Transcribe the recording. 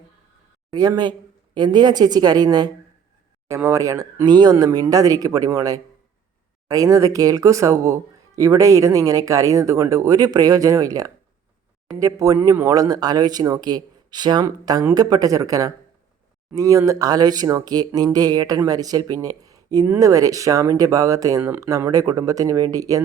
പ്രിയമ്മേ, എന്തിനാ ചേച്ചി കരയുന്നേ? അമ്മ പറയാണ്, നീ ഒന്ന് മിണ്ടാതിരിക്ക് പൊടിമോളെ. പറയുന്നത് കേൾക്കൂ സൗബു, ഇവിടെ ഇരുന്ന് ഇങ്ങനെ കരയുന്നത് കൊണ്ട് ഒരു പ്രയോജനവും ഇല്ല. എന്റെ പൊന്നു മോളൊന്ന് ആലോചിച്ച് നോക്കിയേ, ശ്യാം തങ്കപ്പെട്ട ചെറുക്കനാ. നീയൊന്ന് ആലോചിച്ച് നോക്കിയേ, നിന്റെ ഏട്ടൻ മരിച്ചാൽ പിന്നെ ഇന്ന് വരെ ശ്യാമിന്റെ ഭാഗത്ത് നിന്നും നമ്മുടെ കുടുംബത്തിന് വേണ്ടി.